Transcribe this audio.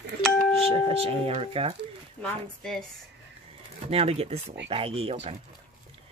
Shush, Erica. Mine's this. Now to get this little baggie open.